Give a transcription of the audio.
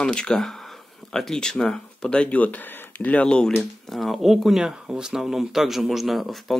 Приманочка отлично подойдет для ловли окуня в основном. Также можно вполне